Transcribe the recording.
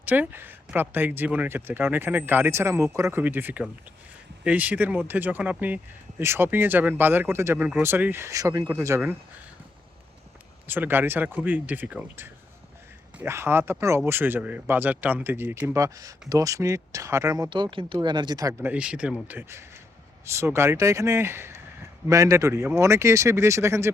প্রাত্যহিক জীবনের ক্ষেত্রে, কারণ এখানে গাড়ি ছাড়া মুভ করা খুবই ডিফিকাল্ট। এই শীতের মধ্যে যখন আপনি শপিংয়ে যাবেন, বাজার করতে যাবেন, গ্রোসারি শপিং করতে যাবেন, আসলে গাড়ি ছাড়া খুবই ডিফিকাল্ট। হাত আপনার অবশ হয়ে যাবে বাজার টানতে গিয়ে, কিংবা 10 মিনিট হাঁটার মতো কিন্তু এনার্জি থাকবে না এই শীতের মধ্যে। সো গাড়িটা এখানে ম্যান্ডেটরি। এবং অনেকে এসে বিদেশে দেখেন যে।